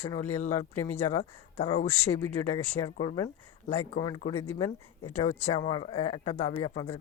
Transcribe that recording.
অলি আল্লাহর প্রেমী যারা, তারা অবশ্যই ভিডিওটাকে শেয়ার করবেন, লাইক কমেন্ট করে দিবেন। এটা হচ্ছে আমার একটা দাবি আপনাদের।